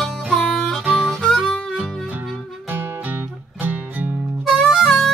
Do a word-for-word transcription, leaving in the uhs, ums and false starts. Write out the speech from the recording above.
(no speech)